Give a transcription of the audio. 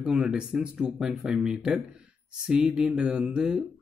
உள்ள distance 2.5 metre. சிடின்றது வந்து